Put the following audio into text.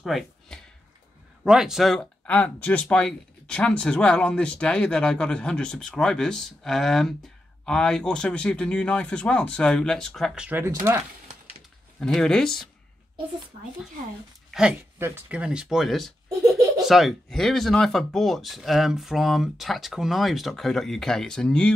Great. Right, so just by chance as well, on this day that I got 100 subscribers, I also received a new knife as well. So let's crack straight into that. And here it is. It's a Spyderco. Hey, don't give any spoilers. So here is a knife I bought from tacticalknives.co.uk. It's a new